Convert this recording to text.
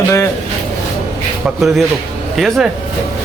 ভাগ করে দিয়ে তো, ঠিক আছে।